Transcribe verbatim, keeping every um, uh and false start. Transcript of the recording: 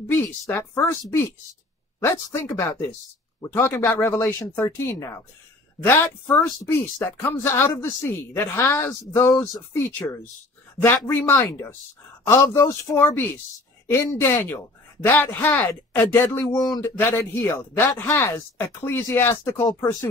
Beast, that first beast, let's think about this. We're talking about Revelation thirteen now. That first beast that comes out of the sea, that has those features that remind us of those four beasts in Daniel, that had a deadly wound that had healed, that has ecclesiastical pursuit.